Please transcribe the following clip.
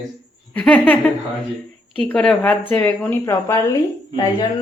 কি করে ভাজছে বেগুনি প্রপারলি, তাই জন্য।